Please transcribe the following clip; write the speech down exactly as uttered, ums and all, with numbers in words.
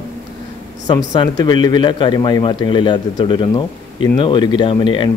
സംസ്ഥാനത്ത് വെള്ളിവില കാര്യമായ മാറ്റങ്ങളില്ലാതെ തുടരുന്നു. ഇന്ന് ഒരു ഗ്രാമിന്.